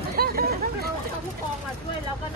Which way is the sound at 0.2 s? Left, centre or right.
Right.